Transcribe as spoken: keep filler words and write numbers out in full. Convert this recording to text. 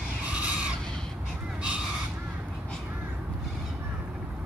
(no speech)